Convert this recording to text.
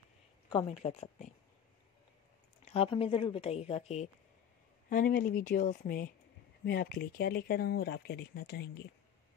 Comment कर सकते हैं। आप हमें ज़रूर बताइएगा कि आने वाली वीडियोस में मैं आपके लिए क्या लेकर आऊँ और आप क्या देखना चाहेंगे।